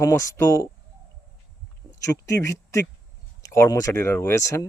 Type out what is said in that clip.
সমস্ত চুক্তিভিত্তিক কর্মচারীরা রয়েছেন।